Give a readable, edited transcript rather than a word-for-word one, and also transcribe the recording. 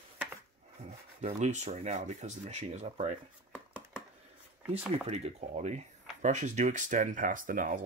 They're loose right now because the machine is upright. These to be pretty good quality. Brushes do extend past the nozzle.